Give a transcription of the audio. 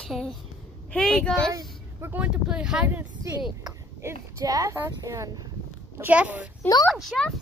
Okay. Hey guys, we're going to play hide and seek. It's Jeff and Jeff. No, Jeff.